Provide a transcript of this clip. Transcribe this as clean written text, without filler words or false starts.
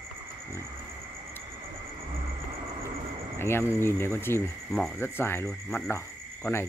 Đấy. Anh em nhìn thấy con chim này, mỏ rất dài luôn, mắt đỏ. Con này.